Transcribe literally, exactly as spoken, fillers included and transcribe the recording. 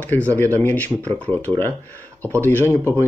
Zawiadamialiśmy prokuraturę o podejrzeniu popełnienia.